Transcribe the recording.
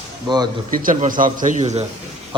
બધું કિચન પણ સાફ થઈ ગયું છે.